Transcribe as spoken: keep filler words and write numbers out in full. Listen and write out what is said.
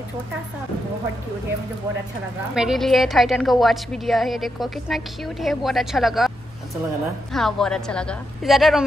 छोटा सा बहुत क्यूट है, मुझे बहुत अच्छा लगा। मेरे लिए टाइटन का वॉच भी दिया है, देखो कितना क्यूट है, बहुत अच्छा लगा। अच्छा लगा ना? हाँ, बहुत अच्छा लगा। ज़्यादा।